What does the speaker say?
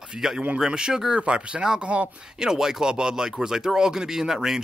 You got your 1 gram of sugar, 5% alcohol, you know, White Claw, Bud Light, Coors Light, they're all going to be in that range.